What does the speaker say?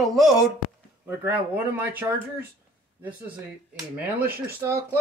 Load, I'm gonna grab one of my chargers. This is a Mannlicher style